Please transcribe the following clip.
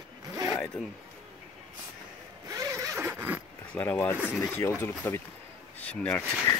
Günaydın. Ihlara Vadisi'ndeki yolculuk da bitti. Şimdi artık